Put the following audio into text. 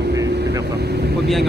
Je vais faire ça. Faut bien.